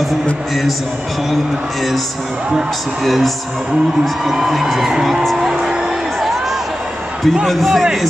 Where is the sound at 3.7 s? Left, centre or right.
Centre.